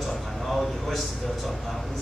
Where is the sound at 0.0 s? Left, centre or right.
Centre.